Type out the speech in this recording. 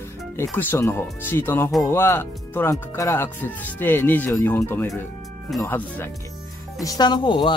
クッションの方、シートの方はトランクからアクセスしてネジを2本止めるのを外すだけ。で、下の方は